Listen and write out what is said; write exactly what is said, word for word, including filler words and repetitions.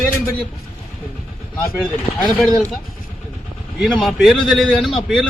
పేరు ఏం పేరు చెప్పు. నా పేరు తెలియదు. ఆయన పేరు తెలుసా? ఈయన మా పేర్లు తెలియదు కానీ మా పేర్లు.